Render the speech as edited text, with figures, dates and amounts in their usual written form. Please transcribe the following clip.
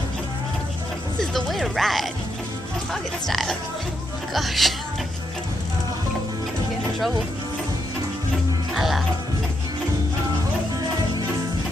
This is the way to ride. Target style. Gosh. I get in trouble. Hala.